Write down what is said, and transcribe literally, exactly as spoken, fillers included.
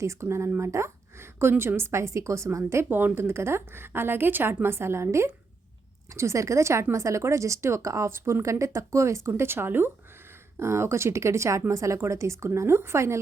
తీసుకున్నాను అనమాట. కొంచెం స్పైసీ కోసం అంతే, బాగుంటుంది కదా. అలాగే చాట్ మసాలా అండి. చూసారు కదా, చాట్ మసాలా కూడా జస్ట్ ఒక హాఫ్ స్పూన్ కంటే తక్కువ వేసుకుంటే చాలు. ఒక చిటికెడు చాట్ మసాలా కూడా తీసుకున్నాను. ఫైనల్.